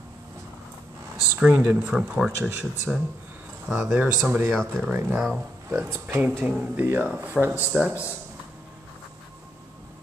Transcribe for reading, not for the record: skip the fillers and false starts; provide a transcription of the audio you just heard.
Screened in front porch, I should say. There's somebody out there right now that's painting the front steps.